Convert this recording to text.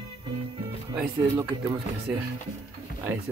Este es lo que tenemos que hacer. A ese.